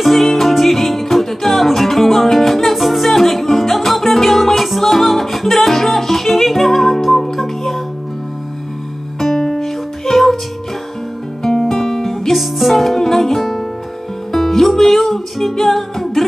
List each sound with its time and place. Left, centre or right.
0.0 s music: centre
9.2 s music: centre
11.7 s music: centre
12.3 s music: centre